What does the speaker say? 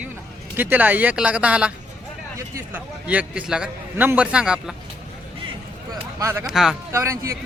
कितीला? 1,10,000ला? 31ला. 31ला का? नंबर सांगा आपला. माझा का? हा. 84.